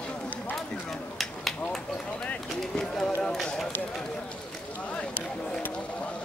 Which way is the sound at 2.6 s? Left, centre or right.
Centre.